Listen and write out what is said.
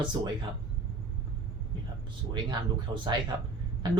สวยครับ นี่ครับสวยงามดูแคลไซต์ครับท่าน